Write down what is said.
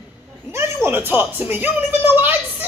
Now you want to talk to me. You don't even know I exist.